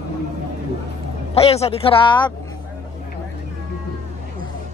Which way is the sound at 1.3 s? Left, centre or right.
Centre.